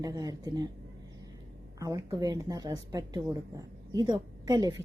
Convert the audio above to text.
കാര്യത്തിന് അവൾക്ക് വേണ്ടുന്ന റെസ്പെക്റ്റ് കൊടുക്കുക, ഇതൊക്കെ.